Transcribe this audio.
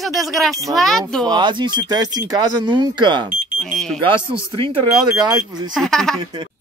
Seu desgraçado. Mas não fazem esse teste em casa nunca. É. Tu gasta uns R$ 30 de gás pra fazer isso.